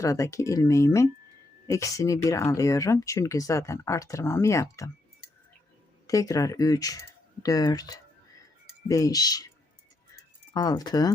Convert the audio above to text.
Sıradaki ilmeğimi ikisini bir alıyorum. Çünkü zaten artırmamı yaptım. Tekrar 3, 4, 5, 6.